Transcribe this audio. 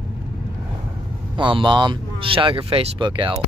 Come on, Mom. Shout your Facebook out.